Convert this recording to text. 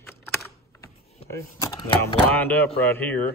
Okay. Now I'm lined up right here.